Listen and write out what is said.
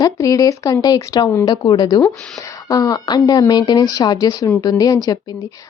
3 days కంటే extra ఉండకూడదు, and maintenance charges ఉంటుంది అని చెప్పింది.